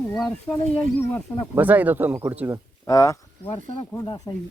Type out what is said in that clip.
वर्षाला यायची, वर्षाला. बसा इथं तो मग खुर्ची घेऊन. हा. वर्षाला खोंड असायची.